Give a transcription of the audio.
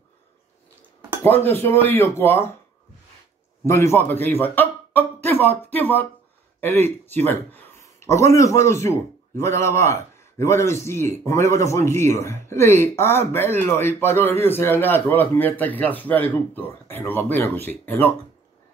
Quando sono io qua, non li fa perché gli fa, oh, oh, che fa, che fa? E lì si ferma. Ma quando io vado su, li vado a lavare, li vado a vestire, o me li vado a fare un giro. Lei, ah bello, il padrone mio se n'è andato, ora mi mette a graffiare tutto. E non va bene così, e no.